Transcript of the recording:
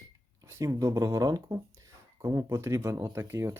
Всім доброго ранку. Кому потрібен отакий от